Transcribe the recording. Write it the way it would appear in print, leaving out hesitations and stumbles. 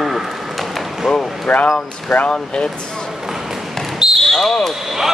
Oh, ground hits. Oh.